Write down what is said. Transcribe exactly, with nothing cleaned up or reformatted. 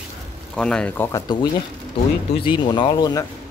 Con này có cả túi nhé, túi túi zin của nó luôn đó.